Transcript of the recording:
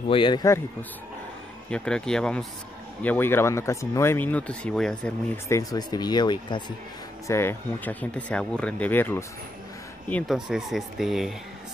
Voy a dejar y pues yo creo que ya voy grabando casi 9 minutos y voy a hacer muy extenso este video y casi mucha gente se aburren de verlos. Y entonces.